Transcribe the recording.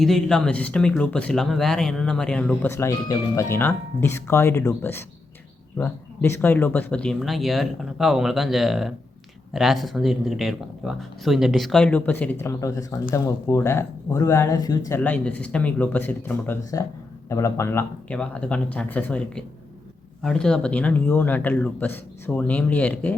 இது இல்லாமல் systemic lupus இல்லாமல் வேறு என்னென்ன மாதிரியான லூப்பஸ்லாம் இருக்குது அப்படின்னு பார்த்தீங்கன்னா டிஸ்காய்டு லூப்பஸ். ஓகேவா? டிஸ்காய்டு லூப்பஸ் பார்த்தீங்கன்னா இயர் கணக்காக அவங்களுக்கு அந்த ரேஷஸ் வந்து இருந்துக்கிட்டே இருக்கும். ஓகேவா? ஸோ இந்த டிஸ்காய்டு லூப்பஸ் எரித்ரமட்டோசிஸ் வந்தவங்க கூட ஒரு வேளை ஃப்யூச்சரில் இந்த சிஸ்டமிக் லூப்பஸ் எரித்ரமட்டோசிஸை டெவலப் பண்ணலாம். ஓகேவா? அதுக்கான சான்சஸும் இருக்குது. அடுத்ததாக பார்த்தீங்கன்னா neonatal lupus. So நேம்லேயே இருக்குது.